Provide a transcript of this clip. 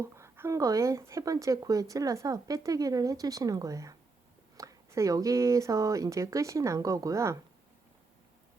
한 거에 세 번째 코에 찔러서 빼뜨기를 해주시는 거예요. 그래서 여기서 이제 끝이 난 거고요.